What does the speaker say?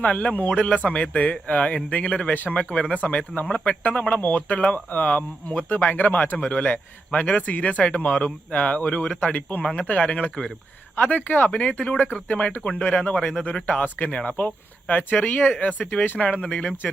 നല്ല മൂഡുള്ള സമയത്ത് എന്തെങ്കിലും ഒരു വിഷമൊക്കെ വരുന്ന സമയത്ത് നമ്മൾ പെട്ടെന്ന് നമ്മുടെ മുഖത്ത് ഭയങ്കര മാറ്റം വരും അല്ലേ? ഭയങ്കര സീരിയസ് ആയിട്ട് മാറും, ഒരു തടിപ്പും അങ്ങനത്തെ കാര്യങ്ങളൊക്കെ വരും. അതൊക്കെ അഭിനയത്തിലൂടെ കൃത്യമായിട്ട് കൊണ്ടുവരാന്ന് പറയുന്നത് ഒരു ടാസ്ക് തന്നെയാണ്. അപ്പോൾ ചെറിയ സിറ്റുവേഷൻ ആണെന്നുണ്ടെങ്കിലും.